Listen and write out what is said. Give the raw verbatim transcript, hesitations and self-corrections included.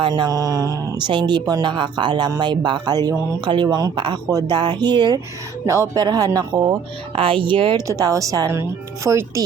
Ng, sa hindi po nakakaalam, may bakal yung kaliwang paa ko dahil naoperahan ako uh, year two thousand fourteen.